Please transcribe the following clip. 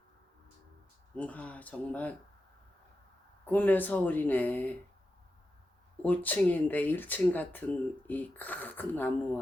아, 정말 꿈의 서울이네. 5층인데 1층 같은 이 큰 나무와.